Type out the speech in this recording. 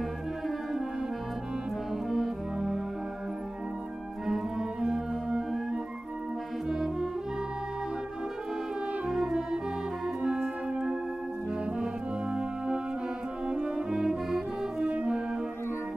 (no speech)